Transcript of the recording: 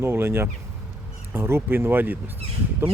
Відновлення групи інвалідності. Тому